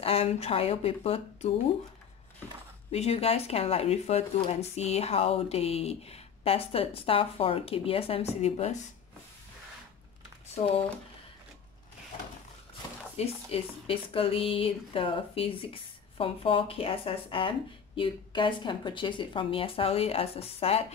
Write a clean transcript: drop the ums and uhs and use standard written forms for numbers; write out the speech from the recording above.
Trial paper 2, which you guys can like refer to and see how they tested stuff for KBSM syllabus. So this is basically the physics from 4 KSSM. You guys can purchase it from me. I sell it as a set.